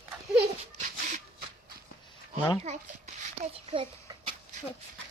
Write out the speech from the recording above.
No. Chodź, chodź, kotku. Chodź.